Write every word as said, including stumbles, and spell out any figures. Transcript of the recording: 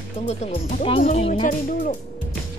Tunggu, tunggu. Tunggu, Mami mau cari dulu.